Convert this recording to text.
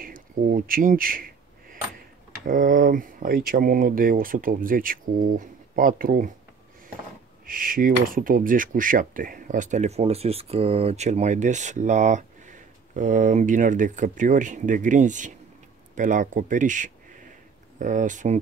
cu 5. Aici am unul de 180 cu 4 și 180 cu 7. Astea le folosesc cel mai des la îmbinări de căpriori, de grinzi, pe la acoperiș. Sunt